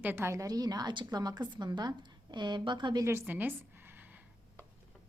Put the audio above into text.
Detayları yine açıklama kısmından bakabilirsiniz.